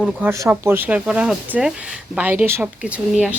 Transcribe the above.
ঘর সব পরিষ্কার করা হচ্ছে, বাইরে সব কিছু নিয়ে।